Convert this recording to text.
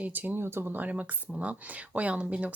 İçin YouTube'un arama kısmına Oya'nın